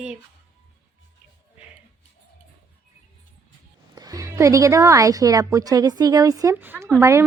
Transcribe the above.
তো এদিকে দেখো আইসেরা পুছা গেছি গা হইছে বাড়ির।